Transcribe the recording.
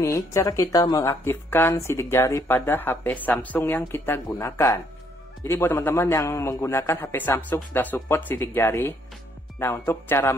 Ini cara kita mengaktifkan sidik jari pada HP Samsung yang kita gunakan. Jadi buat teman-teman yang menggunakan HP Samsung sudah support sidik jari. Nah, untuk cara